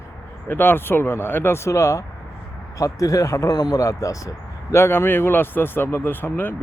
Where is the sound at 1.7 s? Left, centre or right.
Left.